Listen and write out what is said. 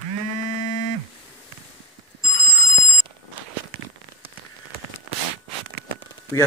We